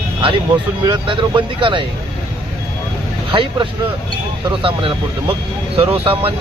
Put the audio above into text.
आणि महसूल मिळत नाही तर बंदी का नाही, हाही प्रश्न सर्वसामान्याला पडतो. मग सर्वसामान्य.